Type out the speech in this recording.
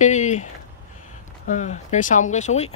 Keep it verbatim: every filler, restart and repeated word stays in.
Cái à, cái sông, cái suối.